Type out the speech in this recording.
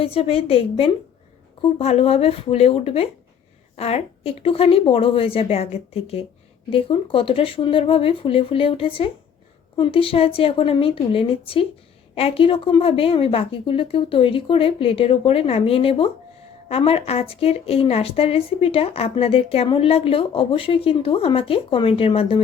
হয়ে যাবে, দেখবেন খুব ভালোভাবে ফুলে উঠবে আর একটুখানি বড় হয়ে যাবে আগের থেকে। দেখুন কতটা সুন্দরভাবে ফুলে ফুলে উঠেছে। খুন্তির সাহায্যে এখন আমি তুলে নিচ্ছি। একই রকমভাবে আমি বাকিগুলোকেও তৈরি করে প্লেটের ওপরে নামিয়ে নেব। আমার আজকের এই নাস্তার রেসিপিটা আপনাদের কেমন লাগলো অবশ্যই কিন্তু আমাকে কমেন্টের মাধ্যমে।